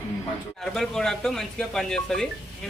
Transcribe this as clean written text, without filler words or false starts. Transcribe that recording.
మంచి herbal product మంచిగా పనిచేస్తుంది.